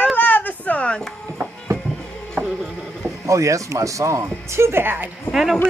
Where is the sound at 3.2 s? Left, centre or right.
Right.